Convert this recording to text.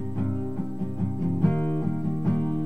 (no speech)